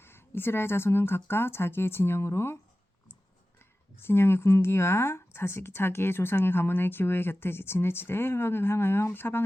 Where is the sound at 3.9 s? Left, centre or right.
Left.